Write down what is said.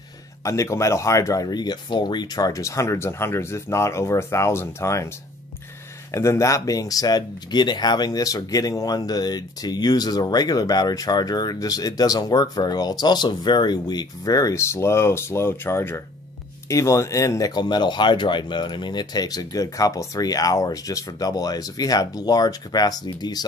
A nickel metal hydride where you get full recharges hundreds and hundreds, if not over 1,000 times. And then that being said, having this or getting one to use as a regular battery charger, it doesn't work very well. It's also very weak, very slow charger. Even in nickel metal hydride mode, I mean, it takes a good couple, 3 hours just for double A's. If you had large capacity D